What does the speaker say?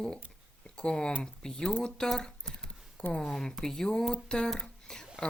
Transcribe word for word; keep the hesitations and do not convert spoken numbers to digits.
Комп'ютер, комп'ютер.